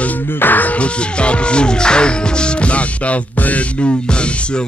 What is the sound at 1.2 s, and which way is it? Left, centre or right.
Speech, left.